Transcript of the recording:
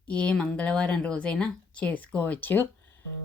ఏ మంగళవారం రోజైనా చేసుకోవచ్చు.